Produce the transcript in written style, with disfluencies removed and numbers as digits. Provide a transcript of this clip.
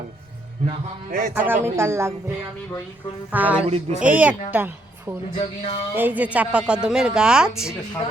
আগামীকাল লাগবে। আর এই একটা ফুল, এই যে চাপা কদমের গাছ।